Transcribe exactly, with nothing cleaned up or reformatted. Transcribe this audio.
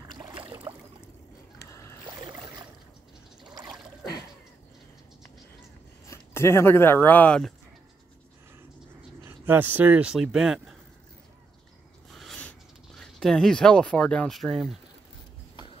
Damn, look at that rod. That's seriously bent. Damn, he's hella far downstream.